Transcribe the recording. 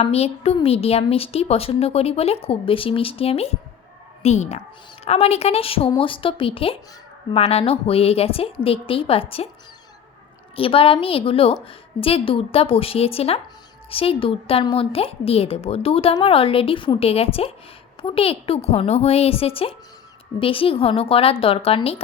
আমি একটু মিডিয়াম মিষ্টি পছন্দ করি বলে খুব বেশি মিষ্টি আমি দিই না। আমার এখানে সমস্ত পিঠে বানানো হয়ে গেছে, দেখতেই পাচ্ছেন। এবার আমি এগুলো যে দুধটা বসিয়েছিলাম সেই দুধটার মধ্যে দিয়ে দেবো। দুধ আমার অলরেডি ফুটে গেছে, ফুটে একটু ঘন হয়ে এসেছে। বেশি ঘন করার দরকার নেই।